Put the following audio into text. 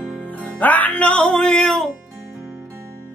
I know you.